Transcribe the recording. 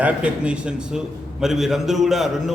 Lab technicians, మరి వీరందరూ కూడా 2.